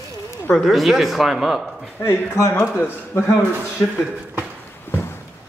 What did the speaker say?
Bro, there's And you could climb up. Hey, you can climb up this. Look how it's shifted.